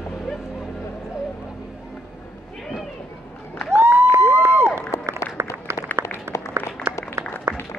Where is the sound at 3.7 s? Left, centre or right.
Right.